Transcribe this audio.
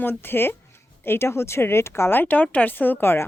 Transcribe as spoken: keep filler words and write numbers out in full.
মধ্যে এইটা হচ্ছে রেড কালার, এটাও টার্সেল করা।